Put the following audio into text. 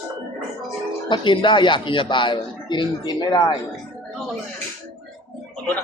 ถ้ากินได้อยากกินจะตายเลยกินไม่ได้ไง ขอโทษนะ